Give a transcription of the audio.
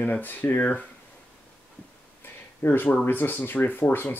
Units here. Here's where resistance reinforcements